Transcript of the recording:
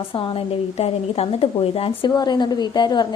മാസമാണ് എന്റെ വീട്ടുകാർ എനിക്ക് തന്നിട്ട് പോയത്. അൻസിബ പറയുന്നുണ്ട് വീട്ടുകാർ പറഞ്ഞ.